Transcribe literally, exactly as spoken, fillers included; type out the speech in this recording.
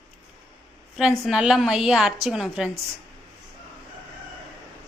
Friends நல்லா மையாக அரைச்சிக்கணும் friends.